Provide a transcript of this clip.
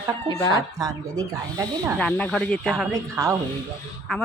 খুব এবার সাবধান, যদি গায়ে লাগে না রান্নাঘরে যেতে হবে। তাহলে ঘা হয়ে যাবে। আমার।